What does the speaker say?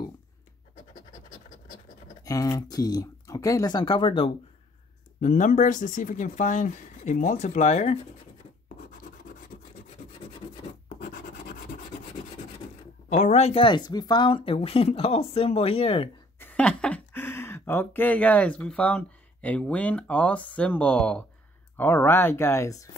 And key. Okay, let's uncover the numbers to see if we can find a multiplier. All right, guys, we found a win all symbol here. Okay, guys, we found a win all symbol. All right, guys.